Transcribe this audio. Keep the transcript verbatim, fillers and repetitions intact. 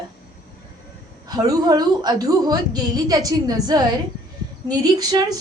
हळूहळू अधू होत गेली त्याची नजर, निरीक्षण.